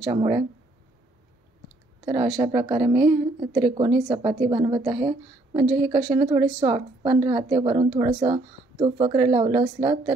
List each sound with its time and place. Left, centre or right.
0.0 s a woman's voice: centre
2.0 s a woman's voice: right